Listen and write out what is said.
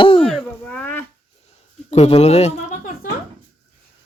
বাবা। কই বলো রে? বাবা করছো।